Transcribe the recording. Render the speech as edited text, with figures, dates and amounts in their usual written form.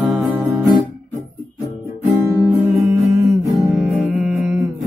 (no speech)